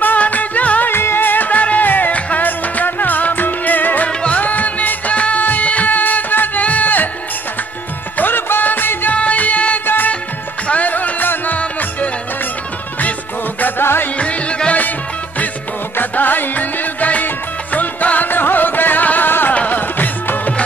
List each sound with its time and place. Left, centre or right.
0.0 s music: left
0.9 s music: left
8.2 s music: left
9.8 s music: left
13.6 s music: left
14.1 s music: left
16.0 s music: left